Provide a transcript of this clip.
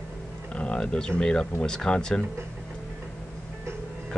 Those are made up in Wisconsin.